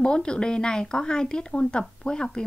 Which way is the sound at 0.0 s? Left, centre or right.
Centre.